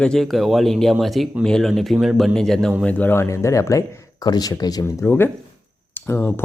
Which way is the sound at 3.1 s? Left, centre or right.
Left.